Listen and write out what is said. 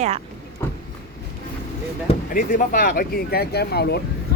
อะ ลืมแล้ว อันนี้ซื้อมาฝากไว้กินแก้เมารถ